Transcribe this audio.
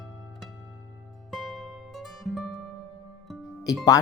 এই।